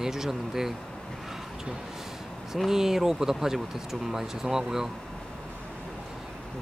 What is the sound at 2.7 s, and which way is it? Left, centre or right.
Speech, centre.